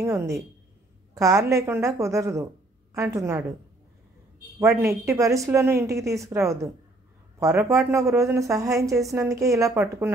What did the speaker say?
ఉంది, కారు లేకుండా కుదరదు అంటున్నాడు. వాడిని ఎట్టి పరిస్థితుల్లోనూ ఇంటికి తీసుకురావద్దు. పొరపాటున ఒక రోజున సహాయం చేసినందుకే ఇలా పట్టుకున్నాడు.